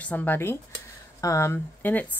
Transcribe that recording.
Somebody. And it's